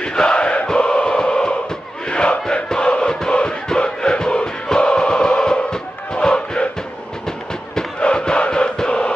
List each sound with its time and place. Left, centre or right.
0.0 s a sound: centre
2.0 s music: centre
7.7 s music: centre